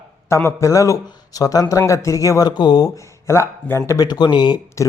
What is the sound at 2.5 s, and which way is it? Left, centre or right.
Speech, left.